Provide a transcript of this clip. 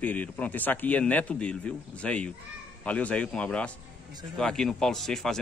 Pereira. Pronto, esse aqui é neto dele, viu? Zé Hilton. Valeu, Zé Hilton, um abraço. Estou aqui no Paulo VI fazendo.